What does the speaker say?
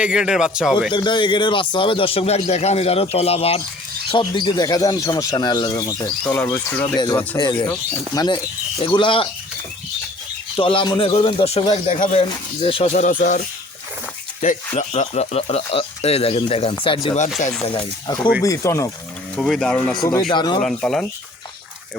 গ্রেডের বাচ্চা হবে। প্রত্যেকটা এগেরের বাচ্চা হবে। দর্শক ভাই দেখান, এটারও তলা বাট সব দিক দিয়ে দেখা দেন, সমস্যা নেই আল্লাহর মতে। তলার বৈশিষ্ট্যটা দেখতে পাচ্ছেন। এই যে, মানে এগুলা তলা মনে করবেন দর্শক ভাই দেখাবেন যে সচরাচর এই দেখেন, দেখান চারটি বার চার জায়গায়, আর খুবই টনক, খুবই দারুণ আছে দর্শক, খুবই দারুণ। পালান পালান।